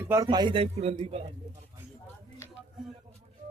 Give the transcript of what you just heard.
একবার পাই যাই পুরো।